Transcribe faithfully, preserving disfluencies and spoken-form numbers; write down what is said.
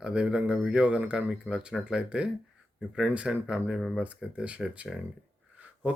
అదేవిధంగా వీడియో కనుక మీకు నచ్చినట్లయితే మీ friends and family మెంబర్స్కి అయితే షేర్ చేయండి.